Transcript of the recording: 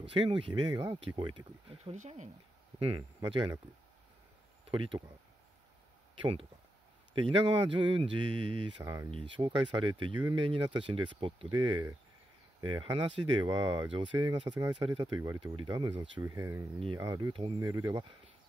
女性の悲鳴が聞こえてくる。鳥じゃねえの？うん、間違いなく。鳥とか、キョンとか。で、稲川淳二さんに紹介されて有名になった心霊スポットで、話では女性が殺害されたと言われており、ダムの周辺にあるトンネルでは